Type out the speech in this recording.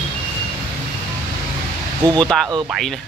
Kubota E7 này.